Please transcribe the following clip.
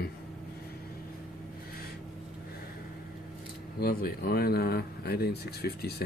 Lovely INR 18650.